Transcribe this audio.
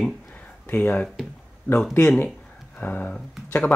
Thì đầu tiên ấy, chắc các bạn.